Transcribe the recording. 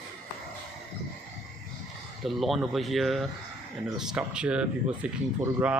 The lawn over here and the sculpture, people taking photographs.